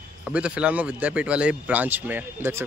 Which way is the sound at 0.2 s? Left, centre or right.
Centre.